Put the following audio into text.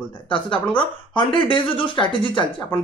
ଥାଏ। ତା ସହିତ ଆପଣଙ୍କର 100 ଡେଜ୍ର ଯେଉଁ ଷ୍ଟ୍ରାଟେଜି ଚାଲିଛି, ଆପଣ।